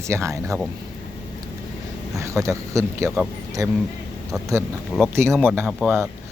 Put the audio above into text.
เสียหายนะครับผม ก็จะขึ้นเกี่ยวกับ temp throttle ลบทิ้งทั้งหมดนะครับ เพราะว่า